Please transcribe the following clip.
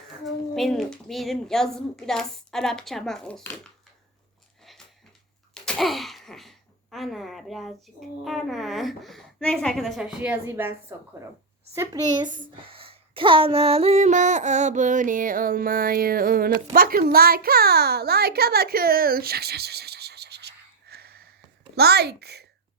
Benim yazım biraz Arapça ama olsun. Ana birazcık ana. Neyse arkadaşlar, şu yazıyı ben size okurum. Sürpriz. Kanalıma abone olmayı unut. Bakın like'a. Like'a bakın. Şak şak şak şak şak şak şak. Like.